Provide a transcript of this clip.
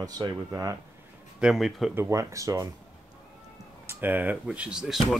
I'd say, with that. Then we put the wax on, which is this one.